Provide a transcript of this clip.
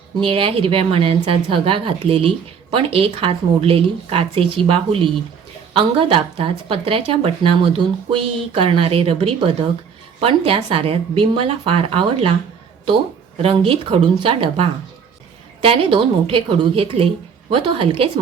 निळ्या हिरव्या मण्यांचा झगा घातलेली पण एक हात मोडलेली काचेची बाहुली, अंग दाबताच पत्र्याच्या बटणामधून कुई करणारे रबरी बदक. पण त्या साऱ्यात बिम्मला फार आवडला तो रंगीत खडूंचा डबा. त्याने दोन मोठे खडू घेतले व तो हलकेच.